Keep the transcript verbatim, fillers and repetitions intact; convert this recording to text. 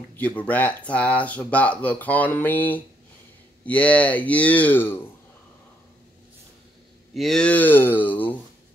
Give a rat's ass about the economy. Yeah, you. You.